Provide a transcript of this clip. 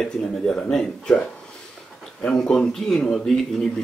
Immediatamente, cioè è un continuo di inibizione.